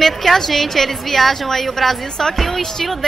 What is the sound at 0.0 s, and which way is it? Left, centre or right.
A woman's voice, centre.